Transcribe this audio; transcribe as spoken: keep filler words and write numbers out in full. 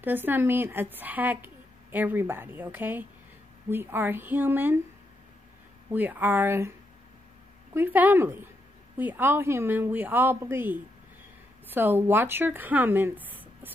Does not mean attack everybody, okay? We are human. We are, we family. We all human. We all bleed. So watch your comments.